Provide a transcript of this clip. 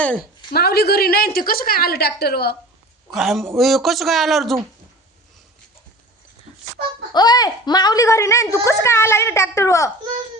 माऊली घरी नाही, ते कसं काय आलं ट्रॅक्टरवर? काय कसं काय आला रे तू? ओय, माऊली घरी नाही, तू कसं काय आला ट्रॅक्टरवर?